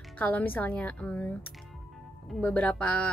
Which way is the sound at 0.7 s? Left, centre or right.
Left.